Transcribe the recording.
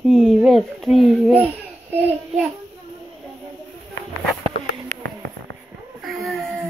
River, River.